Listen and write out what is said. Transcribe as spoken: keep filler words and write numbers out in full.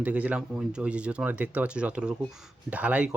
দেখেছিলাম ওই যে তোমরা দেখতে পাচ্ছ যতটুকু ঢালাই।